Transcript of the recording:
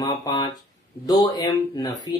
5, 2M Nafi.